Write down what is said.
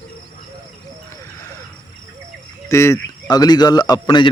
تے اگلی گل اپنے۔